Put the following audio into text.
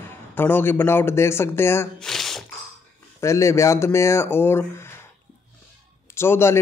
थनों की बनावट देख सकते हैं, पहले ब्यांत में है और 14।